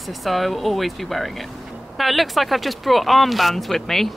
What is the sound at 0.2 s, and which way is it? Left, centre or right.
Speech, centre.